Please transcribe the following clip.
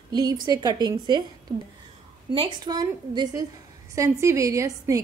Leaf से, cutting से। तो next one, this is Sansevieria snake.